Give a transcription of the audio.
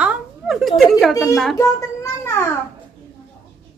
Ampun, tinggal tenan. Tinggal tenan ah.